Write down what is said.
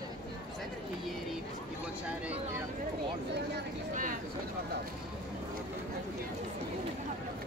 Sai perché ieri il guanciale era tutto molle?